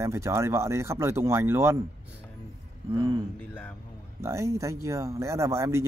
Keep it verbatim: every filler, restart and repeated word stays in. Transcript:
Em phải chở đi vợ đi khắp nơi tung hoành luôn. Em Ừ. đi làm không à. Đấy, thấy chưa? Lẽ là vợ em đi.